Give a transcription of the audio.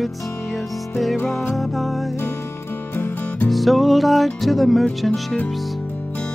Yes, they rob I. Sold I to the merchant ships.